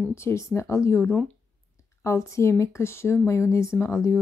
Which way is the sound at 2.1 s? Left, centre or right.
Left.